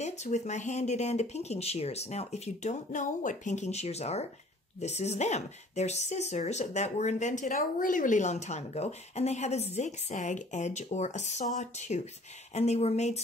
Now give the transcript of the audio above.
With my handy dandy pinking shears. Now, if you don't know what pinking shears are, this is them. They're scissors that were invented a really, really long time ago, and they have a zigzag edge or a saw tooth, and they were made